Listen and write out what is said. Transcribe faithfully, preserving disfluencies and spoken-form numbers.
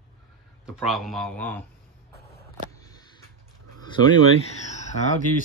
the problem all along. So anyway, I'll give you